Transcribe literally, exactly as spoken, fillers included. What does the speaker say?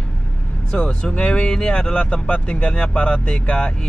So, Sungai Way ini adalah tempat tinggalnya para T K I.